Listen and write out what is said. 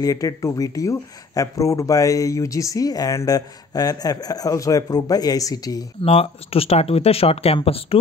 Affiliated to VTU, approved by UGC and also approved by AICTE. Now to start with a short campus tour.